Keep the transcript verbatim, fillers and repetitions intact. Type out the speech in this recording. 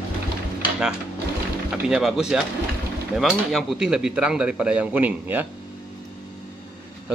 Nah, apinya bagus ya. Memang yang putih lebih terang daripada yang kuning ya.